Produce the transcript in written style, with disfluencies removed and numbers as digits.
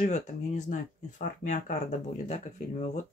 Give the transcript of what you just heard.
Там, я не знаю, инфаркт миокарда будет, да, как в фильме. Вот.